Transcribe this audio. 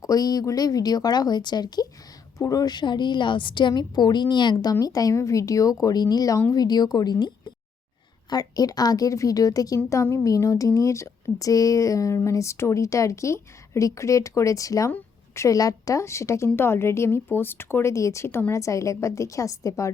ওইগুলোই ভিডিও করা হয়েছে আর কি। পুরো শাড়ি লাস্টে আমি পরিনি একদমই, তাই আমি ভিডিও করিনি, লং ভিডিও করিনি। আর এর আগের ভিডিওতে কিন্তু আমি বিনোদিনীর যে মানে স্টোরিটা আর কি রিক্রিয়েট করেছিলাম, ট্রেলারটা, সেটা কিন্তু অলরেডি আমি পোস্ট করে দিয়েছি, তোমরা চাইলে একবার দেখে আসতে পারো।